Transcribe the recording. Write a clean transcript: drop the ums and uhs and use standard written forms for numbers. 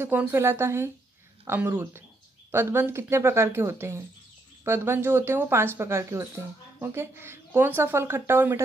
कौन फैलाता है? अमरूद। पदबंध कितने प्रकार के होते हैं? पदबंध जो होते हैं वो 5 प्रकार के होते हैं। ओके, कौन सा फल खट्टा और मीठा?